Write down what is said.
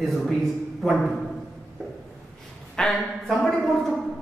Is rupees 20. And somebody wants to